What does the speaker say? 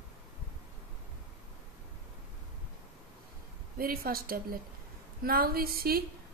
Very fast tablet. Now we see